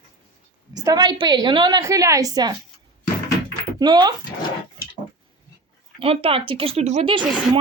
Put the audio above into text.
Вставай, пий, ну нахиляйся. Ну. Отак, тільки ж тут води щось.